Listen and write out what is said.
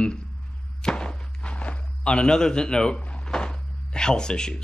On another note, health issues.